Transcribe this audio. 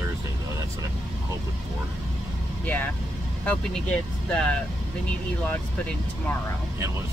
Thursday, though. That's what I'm hoping for. Yeah, hoping to get the new eLogs put in tomorrow. And what